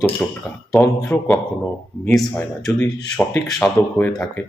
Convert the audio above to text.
টোটকা। তন্ত্র কখনো মিস হয় না যদি সঠিক সাধক হয়ে থাকে।